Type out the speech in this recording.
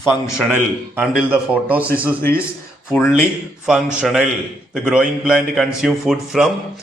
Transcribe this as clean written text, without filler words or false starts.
Functional. Until the photosynthesis is fully functional. The growing plant consume food from